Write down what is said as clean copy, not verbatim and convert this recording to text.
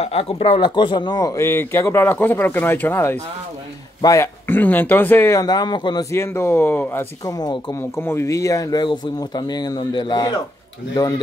Ha comprado las cosas, no, que ha comprado las cosas, pero que no ha hecho nada, dice. Ah, bueno. Vaya, entonces andábamos conociendo así como vivían, luego fuimos también en donde la...